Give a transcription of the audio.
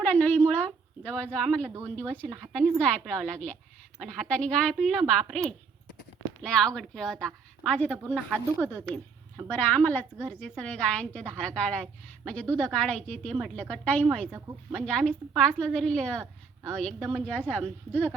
एवढ्या नळीमुळं जवळजवळ आम्हाला 2 दिवस ना हातानेच गाया पिळावं लागल्या. पण हाताने गाया पिळणं बापरे लय अवघड खेळ होता. माझे तर पूर्ण हात दुखत होते. बरं, आम्हालाच घरचे सगळे गायांचे धारा काढाय म्हणजे दूध काढायचे ते म्हटलं का टाईम व्हायचा खूप. म्हणजे आम्ही 5ला जरी एकदम म्हणजे अशा दूध.